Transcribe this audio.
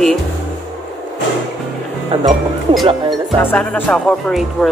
Ano? Wala ka na Nasa ano na siya, corporate world.